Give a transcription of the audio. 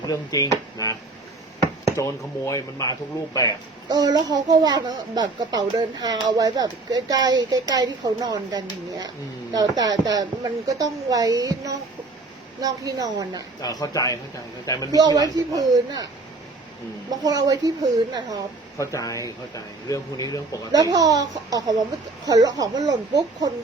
เรื่องจริงนะ โจรขโมยมันมาทุกรูปแบบ เออ แล้วเขาก็วางแบบกระเป๋าเดินทางเอาไว้แบบใกล้ๆใกล้ๆที่เขานอนกันอย่างเงี้ย อืม แต่มันก็ต้องไว้นอกที่นอนอ่ะ เข้าใจเข้าใจเข้าใจมัน คือเอาไว้ที่พื้นอ่ะ อืม บางคนเอาไว้ที่พื้นอ่ะท็อป เข้าใจเข้าใจเรื่องพวกนี้เรื่องปกติ แล้วพอของมันหล่นปุ๊บคน